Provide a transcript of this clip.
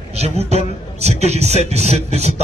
Je vous donne ce que je sais de cet.